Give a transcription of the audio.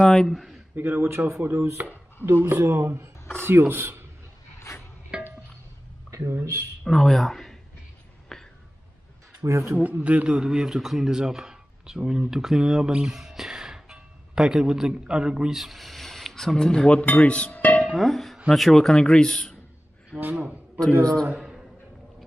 Side. We gotta watch out for those seals. Because Oh yeah. We have to clean this up. So we need to clean it up and pack it with the other grease. Something. What grease? Huh? Not sure what kind of grease. I don't know. But